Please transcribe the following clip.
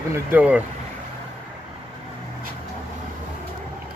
Open the door.